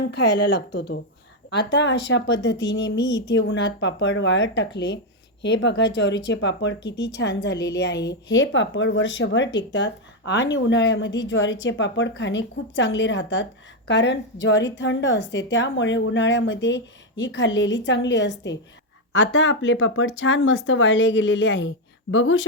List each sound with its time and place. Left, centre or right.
0.7 s speech: left